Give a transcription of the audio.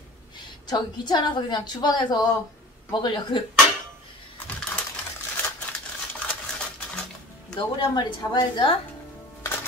저기 귀찮아서 그냥 주방에서 먹으려고요. 너구리 한 마리 잡아야죠.